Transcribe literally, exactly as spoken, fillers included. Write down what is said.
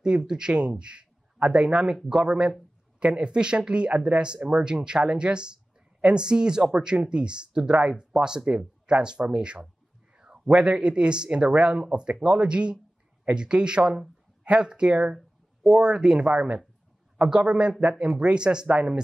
To change, a dynamic government can efficiently address emerging challenges and seize opportunities to drive positive transformation. Whether it is in the realm of technology, education, healthcare, or the environment, a government that embraces dynamism.